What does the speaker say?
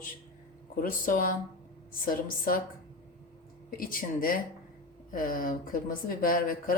Kuru soğan, sarımsak ve içinde kırmızı biber ve kara.